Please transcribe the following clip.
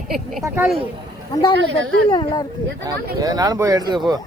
தக்காளி அந்த பெட்டியில நல்லா இருக்கு. நானும் போய் எடுத்துக்க போ.